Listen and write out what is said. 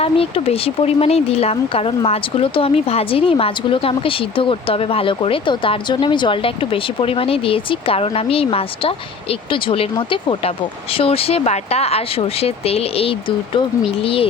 আমি একটু বেশি পরিমাণেই দিলাম, কারণ মাছগুলো তো আমি ভাজিনি, মাছগুলোকে আমাকে সিদ্ধ করতে হবে ভালো করে। তো তার জন্য আমি জলটা একটু বেশি পরিমাণেই দিয়েছি, কারণ আমি এই মাছটা একটু ঝোলের মধ্যে ফোটাবো। সর্ষে বাটা আর সর্ষের তেল এই দুটো মিলিয়ে।